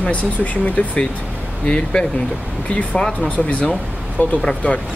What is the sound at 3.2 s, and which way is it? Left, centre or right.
Speech, left.